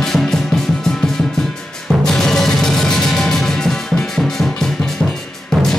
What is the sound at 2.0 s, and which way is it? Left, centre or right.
Music, centre.